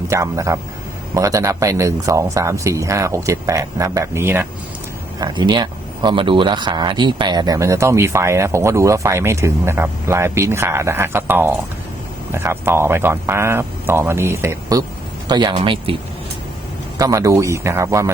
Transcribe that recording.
จำนะครับ มันก็จะนับไป1 2 3 4 5 6 7 8นับแบบนี้นะ ทีเนี้ยพอมาดูแล้วขาที่8เนี่ยมันจะต้องมีไฟนะ ผมก็ดูแล้วไฟไม่ถึงนะครับ ลายปิ้นขาดนะอ่ะก็ต่อ นะครับ ต่อไปก่อนปั๊บต่อมานี่เสร็จปุ๊บก็ยังไม่ติด ก็มาดูอีกนะครับว่ามัน